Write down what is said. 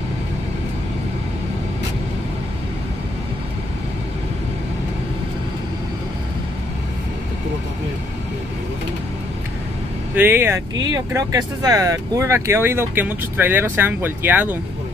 Sí, aquí yo creo que esta es la curva que he oído que muchos traileros se han volteado.